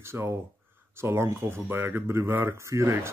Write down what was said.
XL is al lank al verby. Ek het by die werk 4XL.